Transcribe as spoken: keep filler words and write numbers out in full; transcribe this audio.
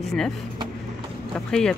Après, il y a